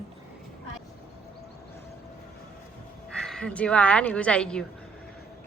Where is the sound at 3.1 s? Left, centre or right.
Centre.